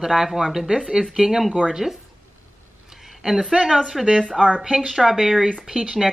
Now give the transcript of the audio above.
That I've warmed, and this is Gingham Gorgeous. And the scent notes for this are pink strawberries, peach nectar,